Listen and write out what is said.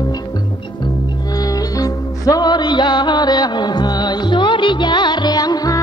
សូរិយារាំងហើយ សូរិយារាំង។